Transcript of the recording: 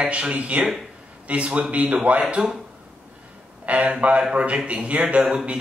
Actually here, this would be the y2, and by projecting here, that would be